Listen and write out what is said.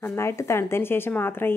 നന്നായിട്ട് തണുത്തതിന് ശേഷം മാത്രം.